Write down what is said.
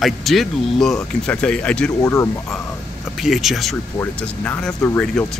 I did look, in fact, I did order a PHS report. It does not have the radial.